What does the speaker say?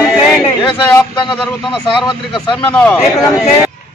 దేశవ్యాప్తంగా జరుగుతున్న సార్వత్రిక సమ్మెను.